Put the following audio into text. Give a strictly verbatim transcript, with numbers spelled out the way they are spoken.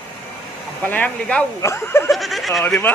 Ampalayang ligaw. Oh, di ba?